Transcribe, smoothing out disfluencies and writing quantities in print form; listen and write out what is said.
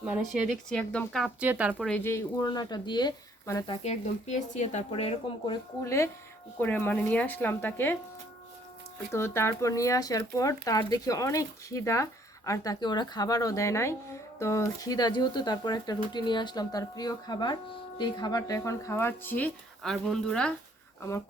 মানে সে দেখছি একদম কাঁপছে। তারপরে এই যে ওড়নাটা দিয়ে মানে তাকে একদম পেঁচিয়ে তারপরে এরকম করে কুলে করে মানে নিয়ে আসলাম তাকে। তো তারপর নিয়ে আসার পর তার দেখি অনেক খিদা, আর তাকে ওরা খাবারও দেয় নাই। তো খিদা যেহেতু, তারপর একটা রুটি নিয়ে আসলাম, তার প্রিয় খাবার। তো এই খাবারটা এখন খাওয়াচ্ছি। আর বন্ধুরা আমার।